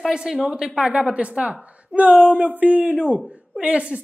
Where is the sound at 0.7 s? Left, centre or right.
Right.